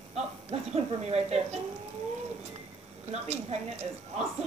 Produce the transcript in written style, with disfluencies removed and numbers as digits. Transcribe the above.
Oh, that's one for me right there. Not being pregnant is awesome.